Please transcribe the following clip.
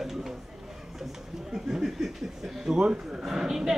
You good?